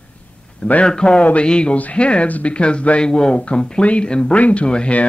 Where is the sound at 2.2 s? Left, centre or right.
Left.